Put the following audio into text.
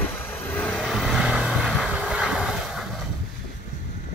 (no speech)